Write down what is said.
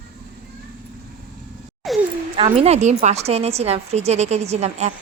আমি না ডিম 5টা এনেছিলাম, ফ্রিজে রেখে দিয়েছিলাম।